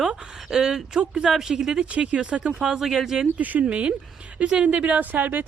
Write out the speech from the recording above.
Çok güzel bir şekilde de çekiyor. Sakın fazla geleceğini düşünmeyin. Üzerinde biraz şerbet.